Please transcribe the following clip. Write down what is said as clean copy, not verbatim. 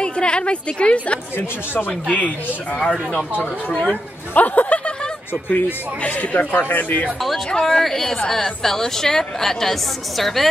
Can I add my stickers? Since you're so engaged, I already know I'm trying to recruit you. So please, just keep that card handy. CollegeCorps is a fellowship that does service.